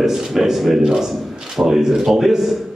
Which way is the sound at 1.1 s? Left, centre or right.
Centre.